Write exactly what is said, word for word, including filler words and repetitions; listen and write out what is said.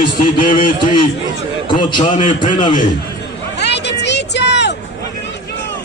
Deveti kod Čane Penave. Ajde, Cvićo!